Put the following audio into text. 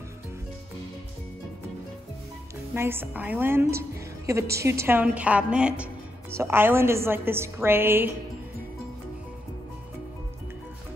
Nice island. You have a two-tone cabinet. So island is like this gray.